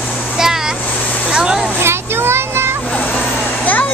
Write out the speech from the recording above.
Can I do one now? No.